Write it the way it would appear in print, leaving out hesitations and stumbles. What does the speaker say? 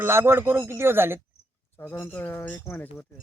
लागवड करून किती दिवस झालेत? साधारणतः एक महिन्याच्या वरती.